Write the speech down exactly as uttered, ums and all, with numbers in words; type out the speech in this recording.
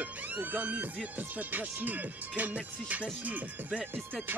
Organisiertes Verbrechen, Kenexi stechen. Wer ist der